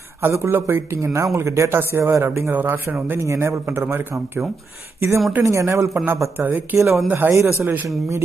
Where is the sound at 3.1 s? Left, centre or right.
Right.